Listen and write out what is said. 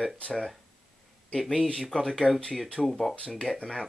But it means you've got to go to your toolbox and get them out.